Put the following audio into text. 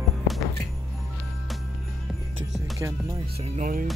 This again nice and noise.